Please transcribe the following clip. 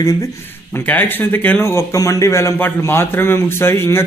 జరిగింది. మనకి యాక్షన్ అయితే కేవలం ఒక్క మండి వేలంపాట్లు మాత్రమే ముగిసాయి. ఇంకా.